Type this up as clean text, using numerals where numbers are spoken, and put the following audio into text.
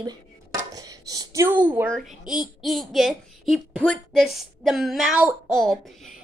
Stuart Egan, he put the mouth up.